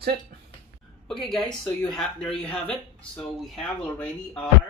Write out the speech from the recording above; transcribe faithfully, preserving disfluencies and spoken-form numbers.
That's it. Okay guys, so you have there you have it. So we have already our